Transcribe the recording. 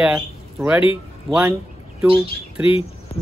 Ready, 1 2 3।